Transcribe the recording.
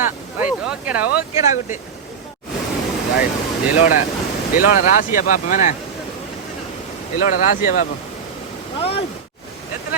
Right, ஓகேடா ஓகேடா குட்டி. ரைட், டிலோட ராசியை பார்ப்போம். என்ன டிலோட ராசியை பார்ப்போம். எத்தனை?